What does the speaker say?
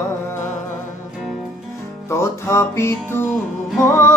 তথাপিতো।